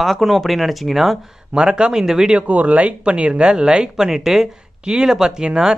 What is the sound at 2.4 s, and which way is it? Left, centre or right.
Speech, right.